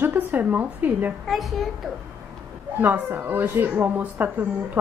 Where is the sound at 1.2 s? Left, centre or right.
Centre.